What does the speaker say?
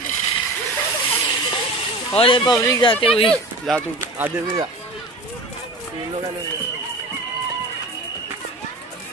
और ये पब्लिक जाते हुई। जा तू आधे में जा।